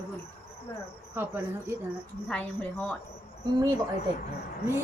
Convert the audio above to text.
เข้าไปในทางอิฐนั่นแหละ ไทยยังบ่ได้ฮอด มีบ่ไอเต็ก มี